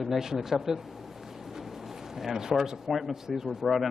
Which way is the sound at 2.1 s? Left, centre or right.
Centre.